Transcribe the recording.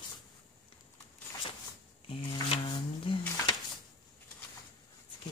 And let's get